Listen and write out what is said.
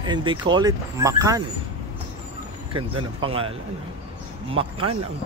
And they call it Makan. Ganda ng pangalan. Makan ang